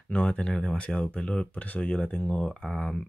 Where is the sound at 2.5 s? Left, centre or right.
Centre.